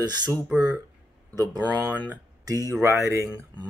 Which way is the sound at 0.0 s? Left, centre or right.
Right.